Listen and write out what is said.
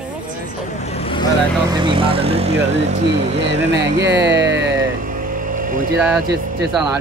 欢迎来到甜米妈的育儿日记，耶，妹妹耶！我们接下来要介绍哪里？